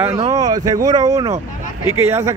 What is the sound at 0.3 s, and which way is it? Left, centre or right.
A man's voice, centre.